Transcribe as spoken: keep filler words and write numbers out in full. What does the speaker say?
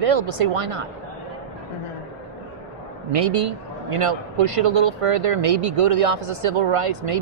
Available, say, why not? Mm-hmm. Maybe, you know, push it a little further, maybe go to the Office of Civil Rights, maybe.